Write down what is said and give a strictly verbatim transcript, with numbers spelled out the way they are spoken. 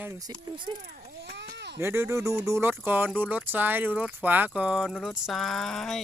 ดูสิดูสิ เดี๋ยวดูดูดูดูรถก่อน ดูรถซ้าย ดูรถขวาก่อน ดูรถซ้าย